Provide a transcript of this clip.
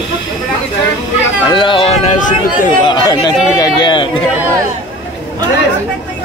Hello, nice to meet you. Wow, nice to meet you again.